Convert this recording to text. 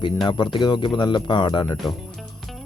പിന്നെ അപ്പുറത്തേക്ക് നോക്കിയപ്പോൾ നല്ല പാടാണ് കേട്ടോ.